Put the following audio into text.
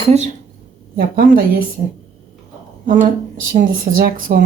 Yapan da yesin. Ama şimdi sıcak soğuma.